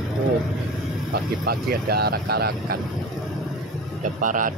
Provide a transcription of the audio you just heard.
Oh, pagi-pagi ada arak-arakan, ada parade.